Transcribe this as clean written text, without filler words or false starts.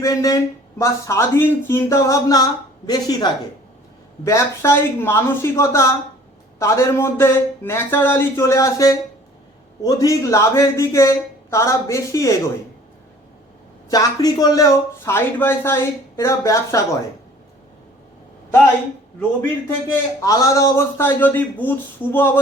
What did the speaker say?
Independent বা স্বাধীন চিন্তাভাবনা বেশি থাকে। ব্যবসায়িক মানসিকতা তাদের মধ্যে ন্যাচারালি চলে আসে। অধিক লাভের দিকে তারা বেশি এগোয়। চাকরি করলেও side by side এরা ব্যবসা করে। তাই রবির থেকে আলাদা অবস্থায় যদি বুধ শুভ।